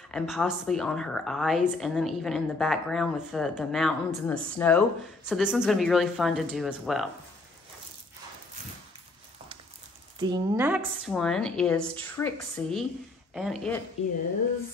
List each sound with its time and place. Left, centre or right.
0.1 s a woman's voice: centre
10.1 s a woman's voice: centre
14.0 s a woman's voice: centre